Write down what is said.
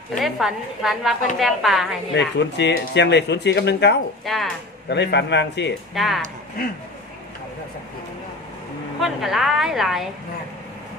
เลยฝันว่าเพิ่นแบ่งปลาให้นี่ เลข ล่ะ 04 เสี่ยงเลข 04 กับ 19 จ้า ก็เลยฝันวางซี่ จ้า คนก็หลายหลาย นั่น